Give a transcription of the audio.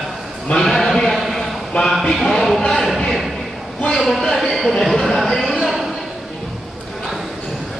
มาได้ครับพี่ครับมา พี่คุยกับผมได้เหรอพี่ คุยกับผมได้พี่ผมพูดภาษาไทยรู้เรื่อง